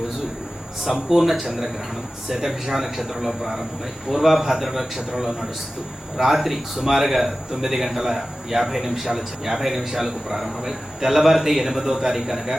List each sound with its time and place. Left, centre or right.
1.1 s a man's voice: centre